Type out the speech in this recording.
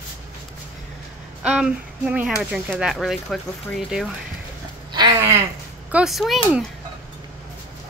Let me have a drink of that really quick before you do. Go swing!